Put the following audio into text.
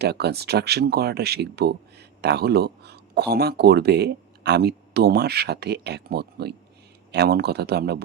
Construction করাটা শিখব তা হলো, ক্ষমা করবে, আমি তোমার সাথে একমত নই। এমন কথা তো আমরা।